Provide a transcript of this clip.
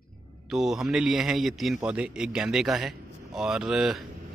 तो हमने लिए हैं ये 3 पौधे, एक गेंदे का है और